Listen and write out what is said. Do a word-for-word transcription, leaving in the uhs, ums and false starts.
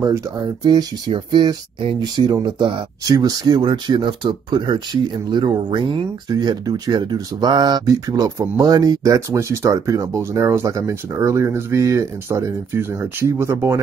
Merge the iron fist, you see her fist, and you see it on the thigh. She was skilled with her chi enough to put her chi in literal rings. So you had to do what you had to do to survive, beat people up for money. That's when she started picking up bows and arrows, like I mentioned earlier in this video, and started infusing her chi with her bow and